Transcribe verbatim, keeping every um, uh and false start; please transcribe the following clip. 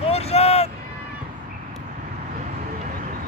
Voorzet!